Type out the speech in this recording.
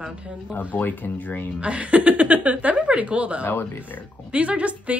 Mountain. A boy can dream. That'd be pretty cool though. That would be very cool. These are just